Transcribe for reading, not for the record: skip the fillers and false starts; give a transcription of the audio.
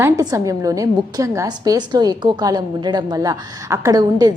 ఇలాంటి సమయంలోనే ముఖ్యంగా స్పేస్లో ఎక్కువ కాలం ఉండడం వల్ల అక్కడ ఉండే